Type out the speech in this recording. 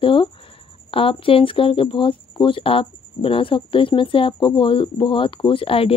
हो। आप चेंज करके बहुत कुछ आप बना सकते हो। इसमें से आपको बहुत बहुत कुछ आइडिया।